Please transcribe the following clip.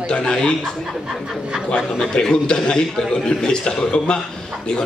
Ahí, cuando me preguntan ahí, perdónenme esta broma, digo,